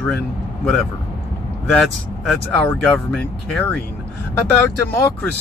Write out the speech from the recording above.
Whatever. That's our government caring about democracy.